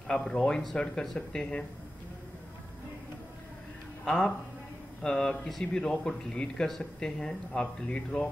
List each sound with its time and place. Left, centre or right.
0.1 s speech: centre
4.0 s a man's voice: centre